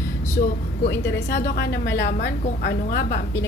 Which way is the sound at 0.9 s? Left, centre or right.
Left.